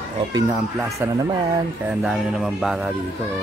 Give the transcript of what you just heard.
Open na ang plaza na naman, kaya ang dami na naman bata dito.